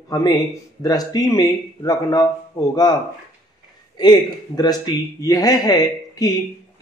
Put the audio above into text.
हमें दृष्टि में रखना होगा। एक दृष्टि यह है कि।